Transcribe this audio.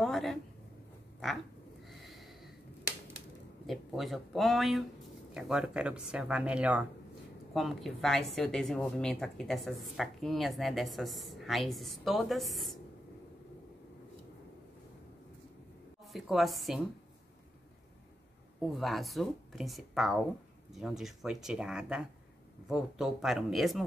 Agora, tá? Depois eu ponho, que agora eu quero observar melhor como que vai ser o desenvolvimento aqui dessas estaquinhas, né? Dessas raízes todas. Ficou assim o vaso principal, de onde foi tirada, voltou para o mesmo